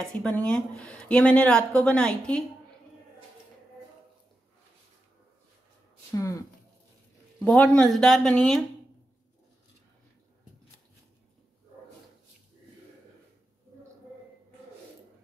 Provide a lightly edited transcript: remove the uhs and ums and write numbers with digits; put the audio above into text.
कैसी बनी है। ये मैंने रात को बनाई थी। बहुत मज़ेदार बनी है।